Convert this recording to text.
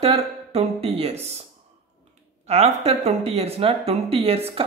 After 20 years. After 20 இயர்ஸ்னால் 20 இயர்ஸ்க்கு.